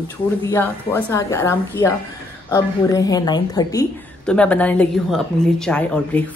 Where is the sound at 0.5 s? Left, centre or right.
Centre.